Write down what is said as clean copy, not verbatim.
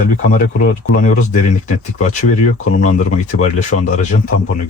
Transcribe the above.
Bir kamera kullanıyoruz. Derinlik, netlik ve açı veriyor. Konumlandırma itibariyle şu anda aracın tamponu.